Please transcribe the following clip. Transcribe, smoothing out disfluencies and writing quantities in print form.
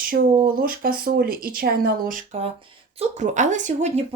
Що ложка солі і чайна ложка цукру, але сьогодні.